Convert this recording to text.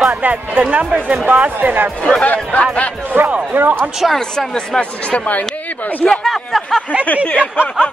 That the numbers in Boston are freaking out of control. You know, I'm trying to send this message to my neighbors. Yes. You know what I'm